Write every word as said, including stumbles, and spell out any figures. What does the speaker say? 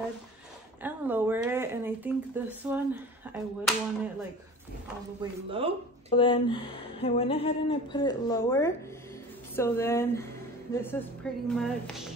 And lower it, and I think this one I would want it like all the way low. So then I went ahead and I put it lower. So then this is pretty much.